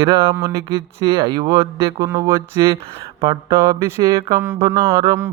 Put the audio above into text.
శ్రీరామునికిచ్చి అయోధ్యకును వచ్చి పట్టాభిషేకంబునారంభ.